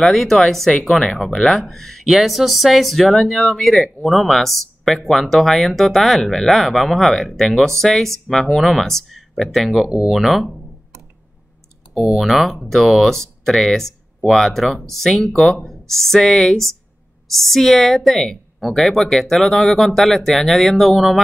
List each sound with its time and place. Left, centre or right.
0.0 s speech: centre
9.8 s speech: centre
10.1 s speech: centre
11.9 s speech: centre